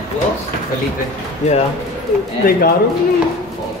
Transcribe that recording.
Who else? Felipe. Yeah. They got him.